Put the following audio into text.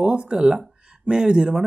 Off කරලා මේ විදිහට මට.